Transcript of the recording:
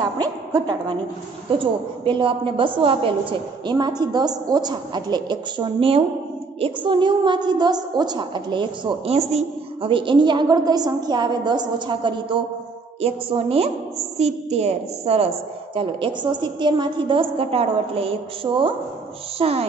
આપણે ઘટાડવાની. તો જો પેલો આપણે 200 આપેલું છે, એમાંથી 10 ઓછા એટલે 190, 190માંથી 10 ઓછા એટલે 180. હવે એની આગળ કઈ સંખ્યા આવે 10 ઓછા કરી તો? 170. સરસ. ચાલો, 170માંથી 10 ઘટાડો એટલે 160.